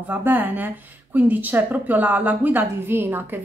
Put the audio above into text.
Va bene? Quindi c'è proprio la guida divina che